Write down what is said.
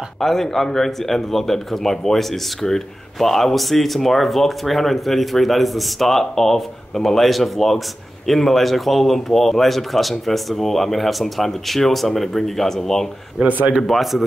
I think I'm going to end the vlog there because my voice is screwed. But I will see you tomorrow, vlog 333. That is the start of the Malaysia vlogs in Malaysia, Kuala Lumpur, Malaysia Percussion Festival. I'm gonna have some time to chill, so I'm gonna bring you guys along. I'm gonna say goodbye to the